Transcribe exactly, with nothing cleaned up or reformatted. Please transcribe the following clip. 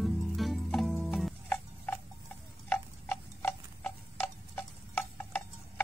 (no speech)